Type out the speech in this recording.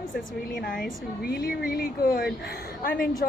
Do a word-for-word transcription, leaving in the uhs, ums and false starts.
It's really nice, really, really good. I'm enjoying.